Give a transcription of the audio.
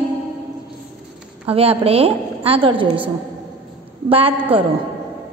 હવે આપણે આગળ જોઈશું. બાદ કરો.